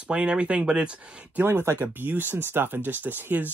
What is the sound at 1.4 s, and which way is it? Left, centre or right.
Speech, right.